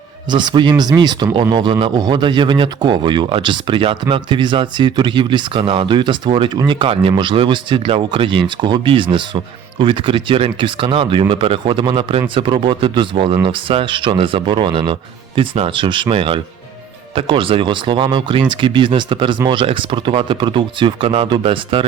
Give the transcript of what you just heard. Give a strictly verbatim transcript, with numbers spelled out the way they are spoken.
За своїм змістом оновлена угода є винятковою, адже сприятиме активізації торгівлі з Канадою та створить унікальні можливості для українського бізнесу. У відкритті ринків з Канадою ми переходимо на принцип роботи «дозволено все, що не заборонено», відзначив Шмигаль. Також, за його словами, український бізнес тепер зможе експортувати продукцію в Канаду без тарифів.